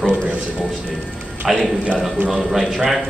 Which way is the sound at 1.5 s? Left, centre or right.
Centre.